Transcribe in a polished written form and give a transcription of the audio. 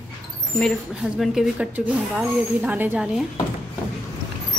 मेरे हस्बैंड के भी कट चुके हैं बाल, ये भी नहाने जा रहे हैं।